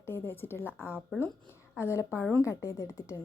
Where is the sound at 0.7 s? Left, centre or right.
Centre.